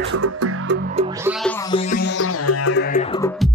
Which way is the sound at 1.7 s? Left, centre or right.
Left.